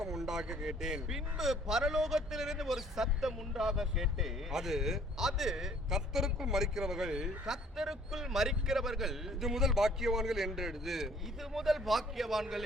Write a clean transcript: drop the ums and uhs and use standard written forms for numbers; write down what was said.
உண்டாக கேட்டேன். பின்பு பரலோகத்திலிருந்து ஒரு சத்தம் உண்டாக கேட்டேன். அது அது கர்த்தருக்குள் மரிக்கிறவர்கள் கர்த்தருக்குள் மரிக்கிறவர்கள் இது முதல் பாக்கியவான்கள் என்று எழுது. இது முதல் பாக்கியவான்கள்.